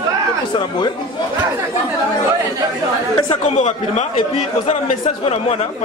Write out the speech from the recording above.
Topusana boye, pesa kombo rapidement et puis oza na message mpona mwana.